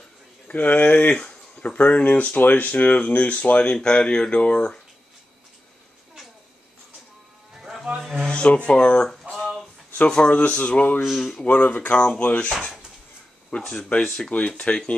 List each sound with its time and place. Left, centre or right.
0.5 s speech: left
7.5 s music: centre
8.3 s speech: left
11.0 s speech: centre
11.2 s speech: left
13.6 s speech: centre
14.6 s speech: left